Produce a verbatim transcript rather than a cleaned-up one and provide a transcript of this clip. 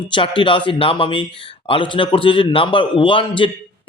চারটি রাশির নাম আমি আলোচনা করতে চাইছি। নাম্বার ওয়ান যে।